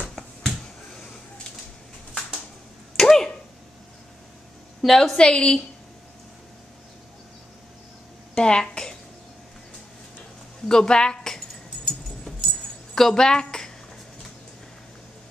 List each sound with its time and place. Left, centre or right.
0.0 s finger snapping: centre
3.0 s a sound: centre
4.8 s a woman's voice: centre
5.1 s a woman's voice: centre
8.4 s speech: centre
10.7 s keys jangling: centre